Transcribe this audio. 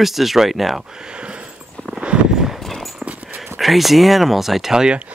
Roosters right now. Crazy animals, I tell you.